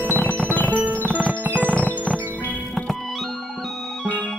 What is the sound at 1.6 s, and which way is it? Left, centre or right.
Music, left.